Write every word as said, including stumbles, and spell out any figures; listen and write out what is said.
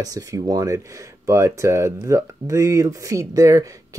if you wanted. But uh, the, the feet there